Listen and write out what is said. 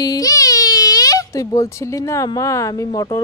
কি? তুই বলছিলি না মা আমি মটর।